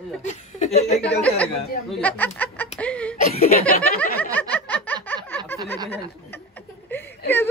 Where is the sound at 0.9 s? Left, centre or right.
Centre.